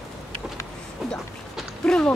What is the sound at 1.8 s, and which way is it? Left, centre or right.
Speech, centre.